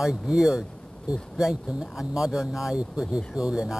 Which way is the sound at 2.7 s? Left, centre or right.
Right.